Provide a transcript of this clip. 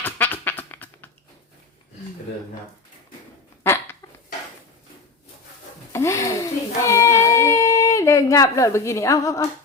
กระเดิมครับ เอ้ยเดินงับเลยเมื่อกี้นี่เอ้าเอาเอา